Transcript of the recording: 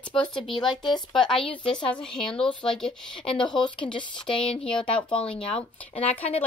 It's supposed to be like this, but I use this as a handle, so like, and the holes can just stay in here without falling out. And I kind of